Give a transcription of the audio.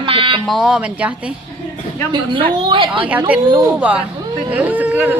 เฮ็ดกะมอแม่นจ้ะติ ตึงลูเฮ็ด อ๋อ แถวเต็มลูบ่ ตึงลูสะเกือน